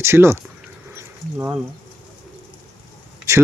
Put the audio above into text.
ছিল? না না। ছিল।